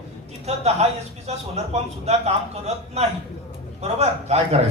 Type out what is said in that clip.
तिथं 10 HPचा solar pump सुद्धा काम करत नाही, बरोबर? काय करायचं?